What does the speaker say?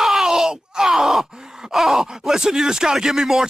Oh, listen, you just gotta give me more.